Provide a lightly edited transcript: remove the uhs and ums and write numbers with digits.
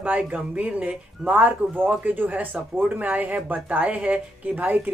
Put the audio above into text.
भाई गंभीर ने मार्क वॉ के जो है सपोर्ट में आए हैं, बताए हैं कि भाई।